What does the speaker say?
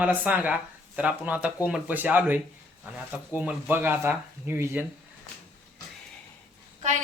मला सांगा. तर आपण आता कोमल पशी आलोय आणि आता कोमल बघा आता नियोजन. काय?